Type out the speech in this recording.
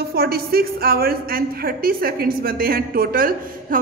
46 hours and 30 seconds बनते हैं total.